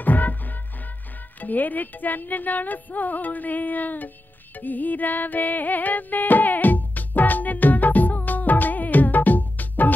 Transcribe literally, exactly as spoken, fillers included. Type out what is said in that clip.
मेरे चन्न नाल सोहणिया पीरा वे, मेरे चन्न नाल सोहणिया।